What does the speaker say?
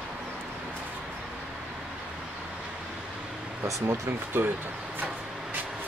Посмотрим, кто это.